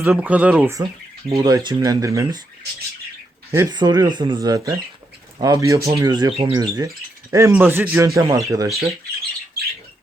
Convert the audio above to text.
Da bu kadar olsun. Buğday çimlendirmemiz. Hep soruyorsunuz zaten. Abi yapamıyoruz yapamıyoruz diye. En basit yöntem arkadaşlar.